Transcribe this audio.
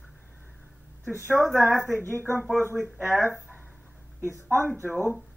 To show that the G composed with F is onto,